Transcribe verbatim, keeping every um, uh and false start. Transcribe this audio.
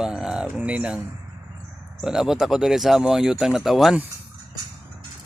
Ah, akong ninang. So, naabot ako diri sa amo ang yutang natawan.